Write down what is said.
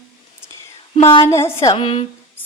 മാനസം.